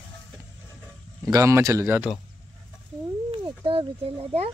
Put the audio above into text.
गांव में चले जा तो। तो भी चला जा।